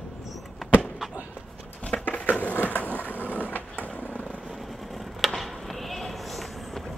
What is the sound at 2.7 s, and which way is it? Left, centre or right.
Skateboard, left.